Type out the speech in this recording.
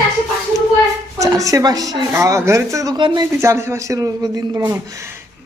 400-500 रुपये. 400-500 घरचं दुकान नाही ते. 400-500 रुपये देईन तुम्हाला.